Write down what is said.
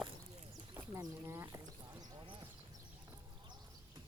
แม่นนะ